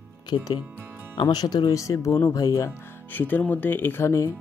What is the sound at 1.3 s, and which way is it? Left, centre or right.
Speech, left.